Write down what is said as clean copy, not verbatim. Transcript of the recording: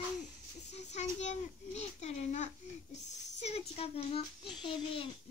30メートルのすぐ近くのヘビ。